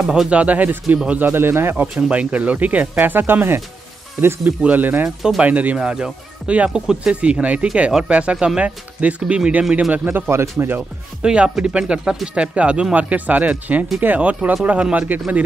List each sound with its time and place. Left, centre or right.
0.0 s speech: centre; by 1.0 s right
1.3 s speech: right
2.0 s speech: right
2.9 s speech: right
4.6 s speech: right
5.8 s speech: centre
6.4 s speech: right
6.7 s speech: centre
10.0 s speech: right
10.3 s speech: right
11.2 s speech: centre
12.4 s speech: right